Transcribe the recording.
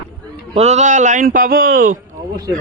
ও দাদা, লাইন পাবো? অবশ্যই।